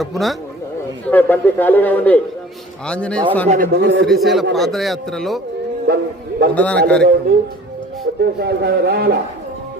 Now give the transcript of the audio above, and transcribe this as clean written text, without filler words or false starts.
తరపున బంతి ఖాళీగా ఉంది. ఆంజనేయ స్వామి టెంపుల్ శ్రీశైల పాదయాత్రలో అన్నదాన కార్యక్రమం. వచ్చేసారి రావాలా?